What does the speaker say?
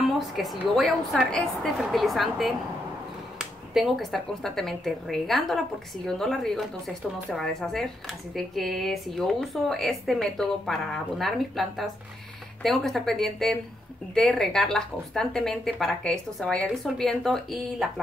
Que si yo voy a usar este fertilizante, tengo que estar constantemente regándola, porque si yo no la riego, entonces esto no se va a deshacer. Así de que si yo uso este método para abonar mis plantas, tengo que estar pendiente de regarlas constantemente para que esto se vaya disolviendo y la planta.